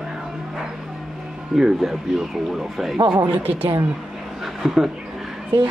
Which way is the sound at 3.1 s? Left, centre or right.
Right.